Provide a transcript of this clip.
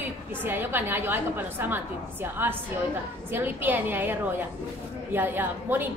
Tyyppisiä, jokainen ajoi aika paljon samantyyppisiä asioita. Siellä oli pieniä eroja ja moni.